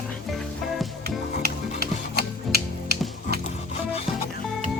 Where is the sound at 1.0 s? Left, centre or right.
Right.